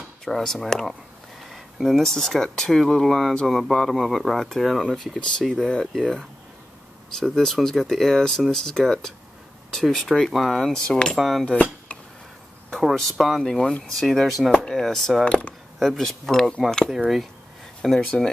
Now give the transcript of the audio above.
Dries them out. And then this has got two little lines on the bottom of it right there. I don't know if you could see that. Yeah. So this one's got the S, and this has got two straight lines. So we'll find a corresponding one. See, there's another S. So I just broke my theory. And there's an